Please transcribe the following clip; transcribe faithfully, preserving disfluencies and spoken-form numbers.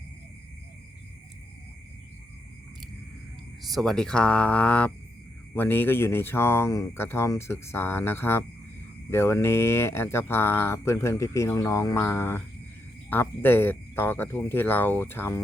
สวัสดีครับ วันนี้ก็อยู่ในช่องกระท่อมศึกษานะครับ เดี๋ยววันนี้แอดจะพาเพื่อนๆพี่ๆน้องๆมา อัปเดตตอกระทุ่มที่เราชำ